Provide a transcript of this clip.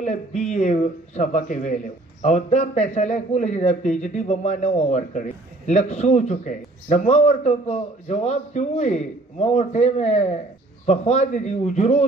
BA سبق یې ویلی او دا فیصله یې کوله چې دا PhD به ما نه وه ورکړې. لږ سوچ وکړئ. نو ما ورته په جواب کې وویل، ما ورته ویل پخوا د دې حجرو.